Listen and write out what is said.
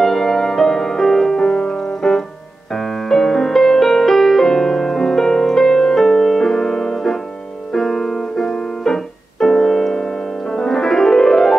(no speech)